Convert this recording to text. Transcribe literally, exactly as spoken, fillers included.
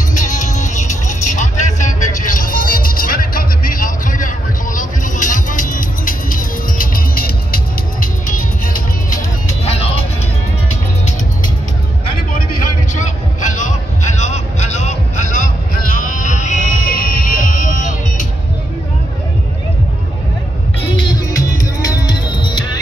On that side, Big Jim. When it comes to me, Al Qaeda and Rico Love, you know what happened? Hello? Anybody behind the truck? Hello? Hello? Hello? Hello? Hello?